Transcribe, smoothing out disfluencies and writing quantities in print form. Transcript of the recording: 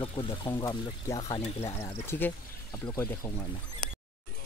लोग को दिखाऊंगा हम लोग क्या खाने के लिए आया अभी, ठीक है, आप लोग को दिखाऊंगा मैं।